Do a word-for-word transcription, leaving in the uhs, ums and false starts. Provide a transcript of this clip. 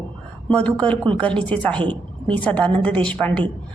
मधुकर कुलकर्णीचेच आहे. मी सदानंद देशपांडे.